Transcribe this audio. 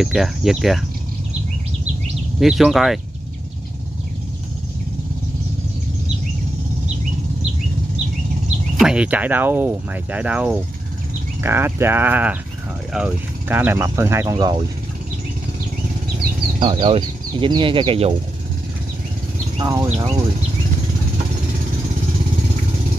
Giật kìa, giật kìa. Biết xuống coi. Mày chạy đâu, mày chạy đâu. Cá cha. Trời ơi, cá này mập hơn hai con rồi. Trời ơi, dính cái cây dù. Ôi ôi.